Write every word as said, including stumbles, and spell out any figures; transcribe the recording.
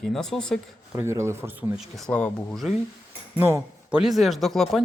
Насосик, провірили форсуночки, слава Богу, живі. Ну, поліз я ж до клапанів.